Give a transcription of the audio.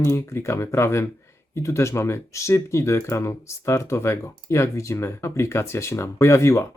Klikamy prawym i tu też mamy przypnij do ekranu startowego. I jak widzimy, aplikacja się nam pojawiła.